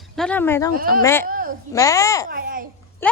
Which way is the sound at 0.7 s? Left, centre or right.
Right.